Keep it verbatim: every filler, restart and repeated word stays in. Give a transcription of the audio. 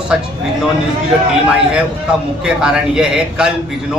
सच Bijnor news की जो team आई है उसका मुख्य कारण यह है, कल बिजनौर।